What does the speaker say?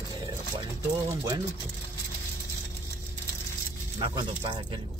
Pero ponen todos son buenos. Más cuando pasa aquel.